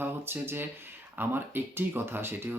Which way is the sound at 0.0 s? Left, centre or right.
Right.